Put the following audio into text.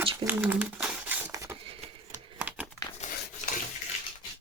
Нема.